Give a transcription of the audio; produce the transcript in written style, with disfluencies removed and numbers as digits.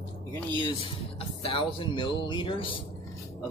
You're going to use 1,000 milliliters of